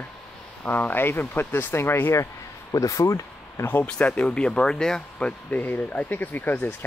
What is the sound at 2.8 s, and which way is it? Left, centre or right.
Speech, left.